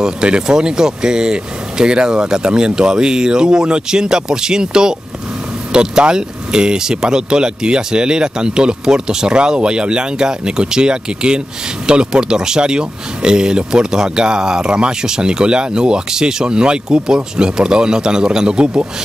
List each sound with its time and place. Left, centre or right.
0.0 s speech: centre